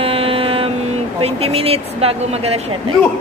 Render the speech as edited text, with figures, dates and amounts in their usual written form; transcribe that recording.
20 minutes bago mag alas 7.